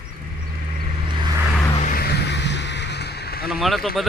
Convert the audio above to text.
અને મને તો બધા.